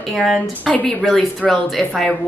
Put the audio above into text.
And I'd be really thrilled if I